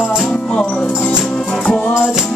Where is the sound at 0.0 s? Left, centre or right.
Centre.